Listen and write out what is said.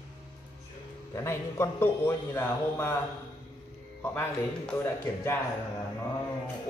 Cái này những con tụ ấy, như là hôm họ mang đến thì tôi đã kiểm tra là nó.